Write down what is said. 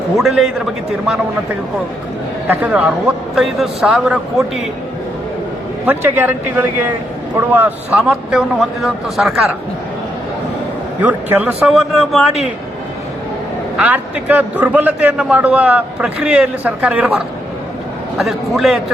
ಕೂಡಲೇ ಇದರ ಬಗ್ಗೆ ತೀರ್ಮಾನವನ್ನು ತೆಗೆದುಕೊಳ್ಳಬೇಕು. ಯಾಕಂದರೆ 65,000 ಕೋಟಿ ಪಂಚ ಗ್ಯಾರಂಟಿಗಳಿಗೆ ಕೊಡುವ ಸಾಮರ್ಥ್ಯವನ್ನು ಹೊಂದಿದಂಥ ಸರ್ಕಾರ, ಇವರು ಕೆಲಸವನ್ನು ಮಾಡಿ ಆರ್ಥಿಕ ದುರ್ಬಲತೆಯನ್ನು ಮಾಡುವ ಪ್ರಕ್ರಿಯೆಯಲ್ಲಿ ಸರ್ಕಾರ ಇರಬಾರ್ದು. ಅದಕ್ಕೆ ಕೂಡಲೇ.